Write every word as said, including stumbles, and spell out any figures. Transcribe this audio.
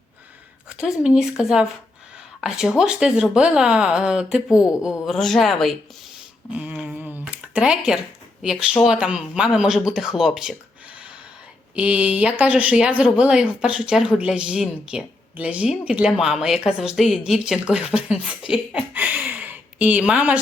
Хтось мені сказав: "А чого ж ти зробила, типу, рожевий трекер, якщо там в мами може бути хлопчик?" І я кажу, що я зробила його в першу чергу для жінки. Для жінки, для мами, яка завжди є дівчинкою, в принципі. І мама.